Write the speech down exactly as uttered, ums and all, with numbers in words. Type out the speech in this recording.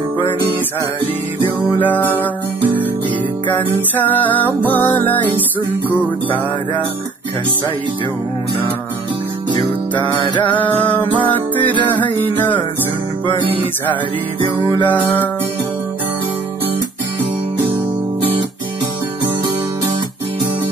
पनि झारिदेऊला। ए कान्छा मलाई सुनको तारा खसाइदेऊ न, त्यो तारा मात्र हैन जुन पनि झारिदेऊला।